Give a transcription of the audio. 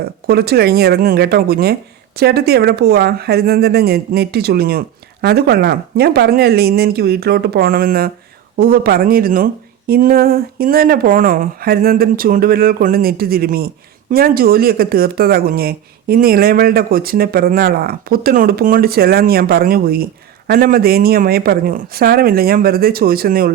കുറച്ച് കഴിഞ്ഞ് ഇറങ്ങും കേട്ടോ കുഞ്ഞെ. ചേട്ടത്തി എവിടെ പോവാ? ഹരിനന്ദന്റെ നെറ്റി ചുളിഞ്ഞു. അത് കൊള്ളാം, ഞാൻ പറഞ്ഞല്ലേ ഇന്ന് എനിക്ക് വീട്ടിലോട്ട് പോകണമെന്ന്. ഉവ്വ് പറഞ്ഞിരുന്നു. ഇന്ന് തന്നെ പോണോ? ഹരിനന്ദൻ ചൂണ്ടുവിരൽ കൊണ്ട് നെറ്റി തിരുമി. ഞാൻ ജോലിയൊക്കെ തീർത്തതാ കുഞ്ഞെ. ഇന്ന് ഇളയവളുടെ കൊച്ചിന്റെ പിറന്നാളാ. പുത്തൻ ഉടുപ്പും കൊണ്ട് ചെല്ലാന്ന് ഞാൻ പറഞ്ഞുപോയി. അന്നമ്മ ദയനീയമായി പറഞ്ഞു. സാരമില്ല, ഞാൻ വെറുതെ ചോദിച്ചെന്നേ ഉള്ളൂ.